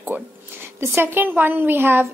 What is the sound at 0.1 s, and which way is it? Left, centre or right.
Speech, right.